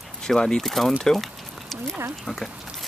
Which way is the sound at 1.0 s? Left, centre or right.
Centre.